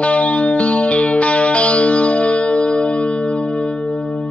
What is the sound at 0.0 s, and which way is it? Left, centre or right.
Music, left.